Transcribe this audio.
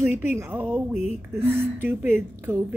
Sleeping all week. This stupid COVID.